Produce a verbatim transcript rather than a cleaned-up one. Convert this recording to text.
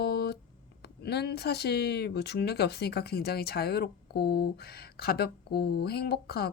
사실 뭐 중력이 없으니까 굉장히 자유롭고 가볍고 행복하고.